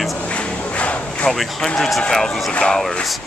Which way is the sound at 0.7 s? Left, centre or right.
Left.